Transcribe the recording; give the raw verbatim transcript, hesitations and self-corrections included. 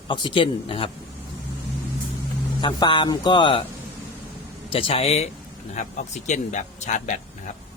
ออกซิเจนนะครับ ทางฟาร์มก็ จะใช้นะครับออกซิเจนแบบชาร์จแบตนะครับ